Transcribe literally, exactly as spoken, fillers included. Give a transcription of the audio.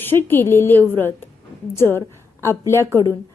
केलेले व्रत जर आपल्याकडून.